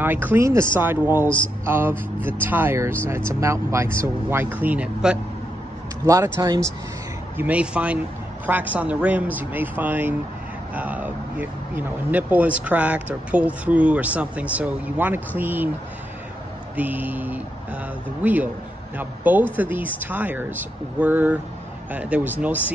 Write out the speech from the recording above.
I clean the sidewalls of the tires. It's a mountain bike, so why clean it? But a lot of times you may find cracks on the rims. You may find, you know, a nipple is cracked or pulled through or something. So you want to clean the wheel. Now, both of these tires were, there was no